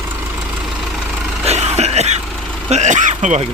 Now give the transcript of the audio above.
Waheguru.